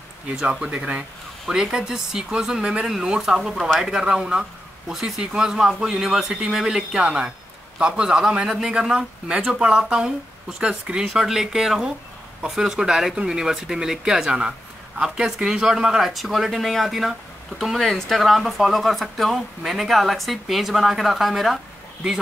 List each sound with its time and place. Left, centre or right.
0.4 s speech: centre
1.5 s speech: centre